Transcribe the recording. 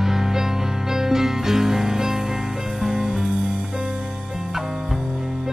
(no speech)